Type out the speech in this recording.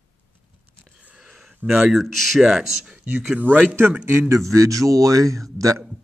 Now your checks, you can write them individually,